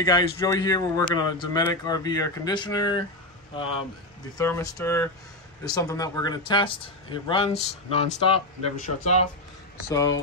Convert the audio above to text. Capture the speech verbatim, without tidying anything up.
Hey guys, Joey here. We're working on a Dometic R V air conditioner. Um, the thermistor is something that we're gonna test. It runs nonstop, never shuts off. So